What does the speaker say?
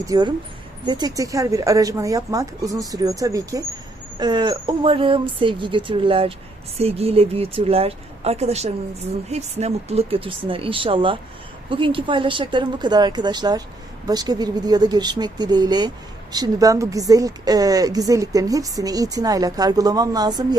Gidiyorum. Ve tek tek her bir aranjmanı yapmak uzun sürüyor tabii ki. Umarım sevgi götürürler, sevgiyle büyütürler. Arkadaşlarımızın hepsine mutluluk götürsünler inşallah. Bugünkü paylaşacaklarım bu kadar arkadaşlar. Başka bir videoda görüşmek dileğiyle. Şimdi ben bu güzelliklerin hepsini itinayla kargolamam lazım.